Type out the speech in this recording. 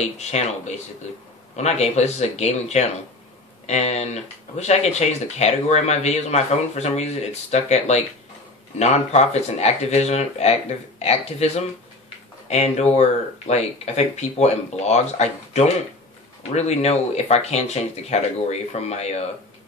Channel, basically. Well, not gameplay, this is a gaming channel. And I wish I could change the category of my videos on my phone. For some reason, it's stuck at, like, non-profits and activism, and or, like, I think people and blogs. I don't really know if I can change the category from my